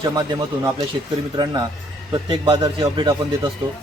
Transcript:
माध्यमातून आपल्या शेतकरी मित्रांना प्रत्येक बाजारचे अपडेट आपण देत असतो.